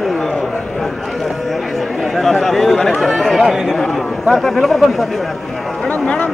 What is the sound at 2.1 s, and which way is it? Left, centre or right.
Chatter, centre.